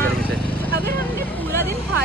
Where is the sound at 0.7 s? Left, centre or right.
Right.